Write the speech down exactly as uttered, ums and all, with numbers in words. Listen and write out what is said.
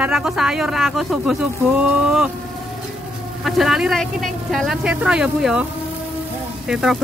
Aku sayur aku subuh-subuh. Aja lali rek, iki ning Jalan Setro ya, Bu, ya. Setro.